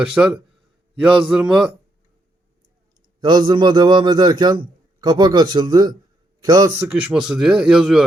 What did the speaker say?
Arkadaşlar, yazdırma devam ederken kapak açıldı. Kağıt sıkışması diye yazıyor.